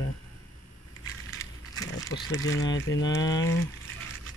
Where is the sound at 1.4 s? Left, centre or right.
Centre.